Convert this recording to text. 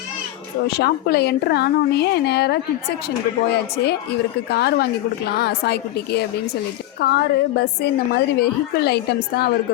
So ஷாப்புக்குள்ளே enter ஆனோடனே நேராக kids செக்ஷனுக்கு போயாச்சு. இவருக்கு கார் வாங்கி கொடுக்கலாம் சாய்க்குட்டிக்கு அப்படின்னு சொல்லிட்டு. காரு, பஸ்ஸு இந்த மாதிரி வெஹிக்கிள் ஐட்டம்ஸ் தான் அவருக்கு.